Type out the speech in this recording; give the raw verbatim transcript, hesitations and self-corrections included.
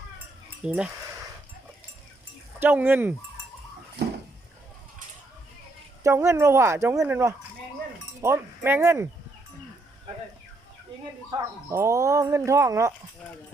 นี่ไหม เจ้าเงิน เจ้าเงินวะวะเจ้าเงินนั่นวะ โอ้แม่เงิน อีเงินอีทอง อ๋อเงินทองเนาะ